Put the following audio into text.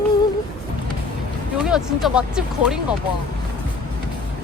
여기가 진짜 맛집 거리인가 봐.